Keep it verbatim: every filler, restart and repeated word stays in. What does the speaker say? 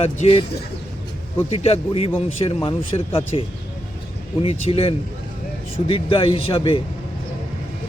রাজ্যের প্রতিটা গরিব অংশের মানুষের কাছে উনি ছিলেন সুধীরদা হিসাবে।